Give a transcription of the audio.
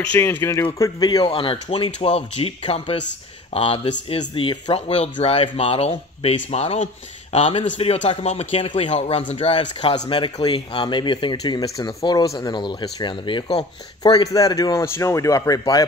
Exchange, going to do a quick video on our 2012 Jeep Compass. This is the front wheel drive model, base model. In this video, talking about mechanically how it runs and drives, cosmetically, maybe a thing or two you missed in the photos, and then a little history on the vehicle. Before I get to that, I do want to let you know we do operate by